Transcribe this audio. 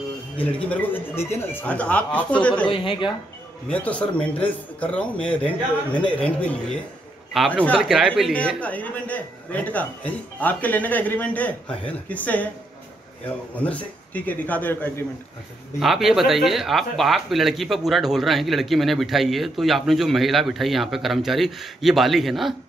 ये लड़की मेरे को देती है ना। हाँ, तो आप किसको देते हो? कोई है क्या? मैं तो सर मेंटेनेंस कर रहा हूँ, मैंने रेंट पे ली है। आपने होटल किराए पे ली है? एग्रीमेंट है रेंट का? है जी। आपके लेने का एग्रीमेंट है? हाँ है ना। किससे है? ओनर से। ठीक है, दिखा दो एग्रीमेंट। आप ये बताइए, आप लड़की पर पूरा ढोल रहे हैं कि लड़की मैंने बिठाई है, तो ये आपने जो महिला बिठाई है यहाँ पे कर्मचारी, ये बालिग है ना?